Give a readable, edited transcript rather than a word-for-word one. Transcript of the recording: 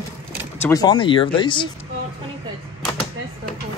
Did we find the year of these? Well, 2013. Best.